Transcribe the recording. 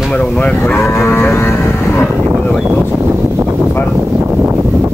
Número 940 hijo de Vaidoso, Alfaro.